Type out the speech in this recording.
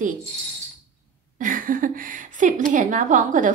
สิ 10 เหรียญมาพร้อมกับ The